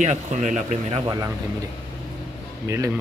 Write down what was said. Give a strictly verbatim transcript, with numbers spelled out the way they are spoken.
Con lo de la primera falange, mire. Mire.